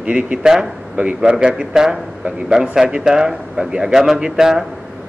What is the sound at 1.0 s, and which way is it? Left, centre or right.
Speech, right.